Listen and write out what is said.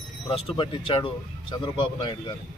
భ్రష్టు పట్టించాడు చంద్రబాబు నాయుడు గారు.